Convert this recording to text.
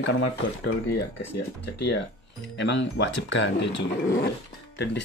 Karena godol ya guys ya. Jadi ya emang wajib ganti cuy. Dan di